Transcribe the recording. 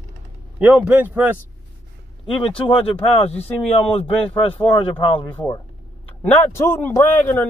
You don't bench press even 200 pounds. You see me almost bench press 400 pounds before. Not tooting, bragging or